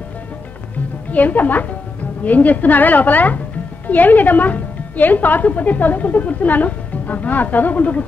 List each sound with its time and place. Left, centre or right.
1.1 s a woman's voice: left